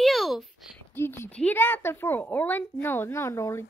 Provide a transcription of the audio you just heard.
Did you see that? The for orange? No, not orange.